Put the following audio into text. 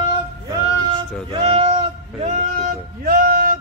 ترویج دادن خیلی خوبه.